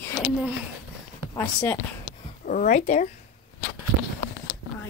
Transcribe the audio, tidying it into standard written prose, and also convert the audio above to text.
And then I sat right there. I